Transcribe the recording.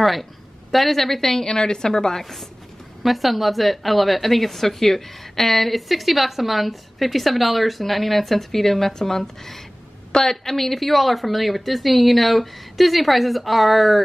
All right, that is everything in our December box. My son loves it. I love it. I think it's so cute. And it's 60 bucks a month, $57.99 if you do months a month. But I mean, if you all are familiar with Disney, you know, Disney prices are